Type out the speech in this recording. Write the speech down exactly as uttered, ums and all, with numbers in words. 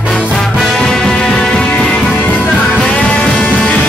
(no speech)